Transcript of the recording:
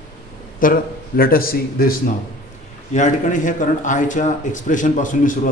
तर let us see this now. या ठिकाणी हे करंट आयच्या एक्सप्रेशनपासून मी सुरुवात.